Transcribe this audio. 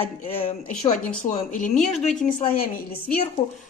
еще одним слоем или между этими слоями, или сверху.